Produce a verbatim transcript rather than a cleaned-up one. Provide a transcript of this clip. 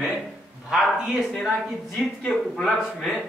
में भारतीय सेना की जीत के उपलक्ष्य में।